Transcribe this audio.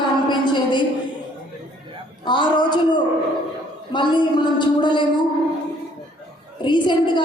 అనిపించేది. ఆ రోజులు మళ్ళీ మనం చూడలేము. రీసెంట్గా.